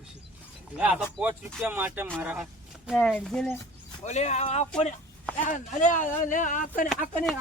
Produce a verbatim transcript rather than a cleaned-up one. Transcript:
લે, આ તો પાંચ રૂપિયા માટે મારા. લે હેડજે લે. ઓલે આ આ કોને? આ, અરે આ, અરે આ કને, આ કને.